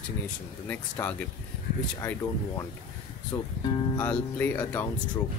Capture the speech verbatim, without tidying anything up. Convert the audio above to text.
Destination, the next target, which I don't want. So I'll play a downstroke.